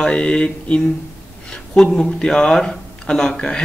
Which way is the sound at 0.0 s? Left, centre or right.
Centre.